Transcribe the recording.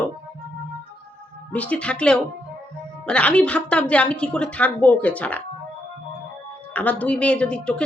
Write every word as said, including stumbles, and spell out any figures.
মিষ্টি থাকলেও মানে আমি ভাবতাম যে আমি কি করে থাকবো ওকে ছাড়া। আমার দুই মেয়ে যদি চোখের।